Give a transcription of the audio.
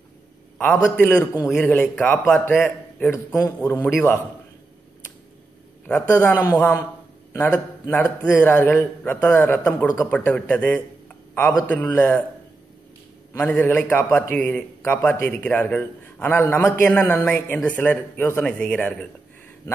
ஆபத்தில் இருக்கும் உயிர்களை காப்பாற்ற எடுக்கும் ஒரு முடிவாகும். இரத்த தானம் முகாம் நடத்துகிறார்கள். இரத்தம் கொடுக்கப்பட்டு விட்டது. ஆபத்தில் உள்ள மனிதர்களை காப்பாற்றி இருக்கிறார்கள். ஆனால் நமக்கு என்ன நன்மை என்று சிலர் யோசனை செய்கிறார்கள்.